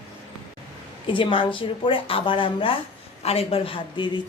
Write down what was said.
এই যে মাংসের উপরে আবার আমরা আরেকবার ভাত দিয়ে দিচ্ছি।